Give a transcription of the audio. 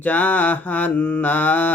জাহান্নাম।